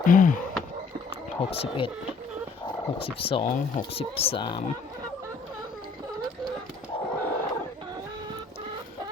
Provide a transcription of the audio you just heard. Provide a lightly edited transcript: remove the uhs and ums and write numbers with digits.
61 62 63.